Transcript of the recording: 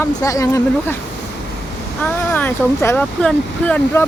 ำแซะยังไงไม่รู้ค่ะ สงสัยว่าเพื่อนเพื่อนร่วม